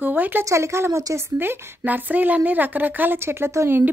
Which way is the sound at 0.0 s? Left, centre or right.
Right.